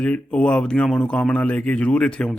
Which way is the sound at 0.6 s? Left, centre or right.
Left.